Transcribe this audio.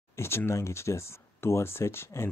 İçinden geçeceğiz. Duvar seç.